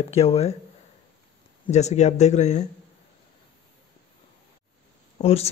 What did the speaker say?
किया हुआ है, जैसे कि आप देख रहे हैं। और।